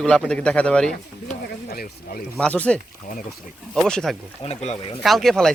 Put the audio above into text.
এগুলো আপনাদেরকে দেখাতে পারি। মাছ উঠছে? অনেক উঠছে ভাই। অবশ্যই থাকবো। অনেকগুলা ভাই, কালকে ফালাই।